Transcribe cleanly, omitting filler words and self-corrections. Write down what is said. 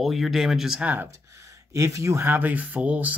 All your damage is halved. If you have a full